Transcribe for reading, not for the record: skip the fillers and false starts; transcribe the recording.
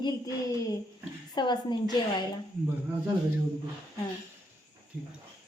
गेलती सवासणी जेवायला. बरं, आज झालं का जेवण? हां. ठीक.